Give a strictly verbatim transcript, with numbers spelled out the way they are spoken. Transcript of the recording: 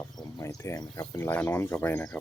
ผมไม้แท่งนะครับเป็นลายนอนเข้าไปนะครับ